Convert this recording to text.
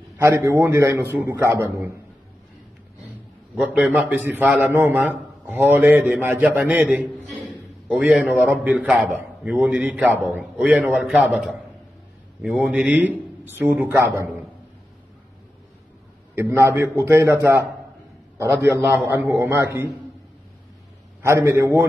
Hari ɓe wondirayno suudu Kaaba ndun. Goɗɗo e maɓɓe si faalanooma hooleede maa jaɓaneede, o wi'ayno, "Wa rabbil Kaaba, mi wondirii Kaaba on." O wi'ayno, "Wal Kaabata, mi wondirii suudu Kaaba ndun." Ibn Abi Qutaylata radiyallahu anhu o maaki, hari meɗen.